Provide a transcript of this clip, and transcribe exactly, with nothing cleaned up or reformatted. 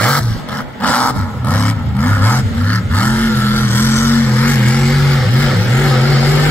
(no speech)